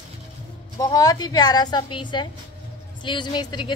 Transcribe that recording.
बहुत ही प्यारा सा पीस है। स्लीव्स में इस तरीके।